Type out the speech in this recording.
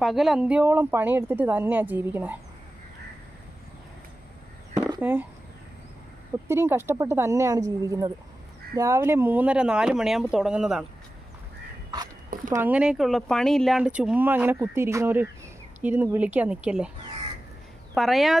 പകലന്തിയോളം പണിയെടുത്തിട്ട് തന്നെയാണ് ജീവിക്കണേ. ഒത്തിരിയും കഷ്ടപ്പെട്ട് തന്നെയാണ് ജീവിക്കുന്നത്. രാവിലെ 3:30-4 മണിയാകുമ്പോൾ തുടങ്ങുന്നതാണ്. അപ്പം അങ്ങനെയൊക്കെയുള്ള പണിയില്ലാണ്ട് ചുമ്മാ അങ്ങനെ കുത്തിയിരിക്കുന്നവർ ഇരുന്ന് വിളിക്കാൻ നിൽക്കല്ലേ. പറയാതെ.